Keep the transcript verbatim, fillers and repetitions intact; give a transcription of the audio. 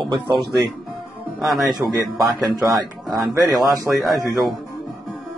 Be Thursday, and I shall get back on track. And very lastly, as usual,